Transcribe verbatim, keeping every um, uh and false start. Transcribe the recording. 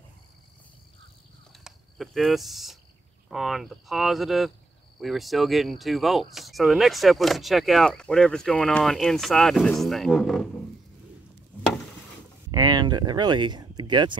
Put this on the positive. We were still getting two volts. So the next step was to check out whatever's going on inside of this thing. And really, the guts.